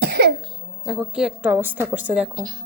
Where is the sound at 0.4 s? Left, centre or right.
Centre.